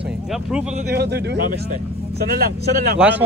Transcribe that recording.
You have proof of what they're doing? Promise te. Sana lang, sana lang. Last.